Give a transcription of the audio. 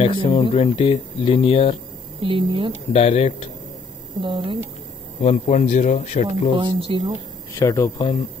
Maximum 20 linear. Linear. Direct. Direct. 1.0 shut close. 1.0. Shut open.